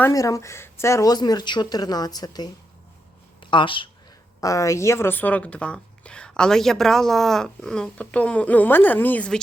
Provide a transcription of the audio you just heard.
Намірам це розмір 14 аж. Євро 42. Але я брала, ну, по тому, ну, у мене мій звичайний.